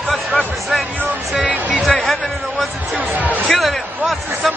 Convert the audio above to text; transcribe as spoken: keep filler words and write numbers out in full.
Cuts represent, you know what I'm saying? D J Heaven and the ones and twos, killing it. Boston Summer.